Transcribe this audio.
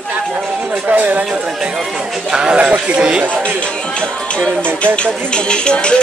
Es un mercado del año 32. Ah, sí. Pero el mercado está bien bonito.